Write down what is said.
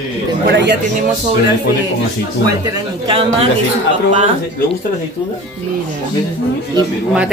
Por allá tenemos obras de Walter Anicama, de su papá. ¿Le gusta la aceituna? Mira.